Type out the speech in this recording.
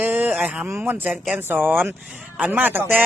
อไอ้หำม่วนแสนแกนสอน อันมาตั้งแต่